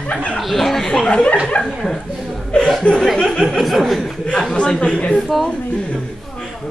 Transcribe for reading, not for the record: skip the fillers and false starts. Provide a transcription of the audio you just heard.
Four.